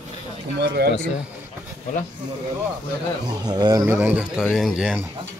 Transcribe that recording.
Hola. A ver, miren, ya está bien lleno.